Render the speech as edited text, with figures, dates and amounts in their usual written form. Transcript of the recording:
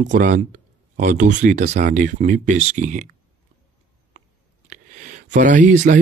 कुरान और दूसरी तसानीफ़ में पेश की हैं। फ़राही इस्लाही।